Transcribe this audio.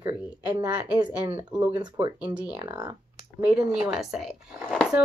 And that is in Logansport, Indiana. Made in the USA. So